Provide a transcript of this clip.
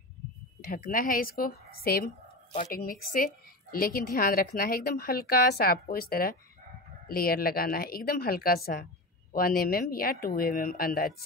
ढकना है इसको same potting mix से, लेकिन ध्यान रखना है एकदम हल्का सा आपको इस तरह लेयर लगाना है, एकदम हल्का सा 1 mm या 2 mm अंदाज।